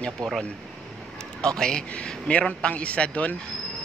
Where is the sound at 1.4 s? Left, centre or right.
Centre.